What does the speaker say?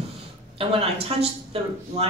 And when I touch the